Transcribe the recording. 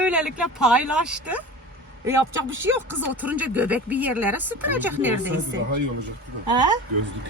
Böylelikle paylaştı. Yapacak bir şey yok. Kız oturunca göbek bir yerlere süpürecek neredeyse. Daha iyi olacaktı da. Ha? Gözlük.